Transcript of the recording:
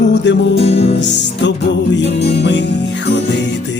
Будемо з тобою ми ходити.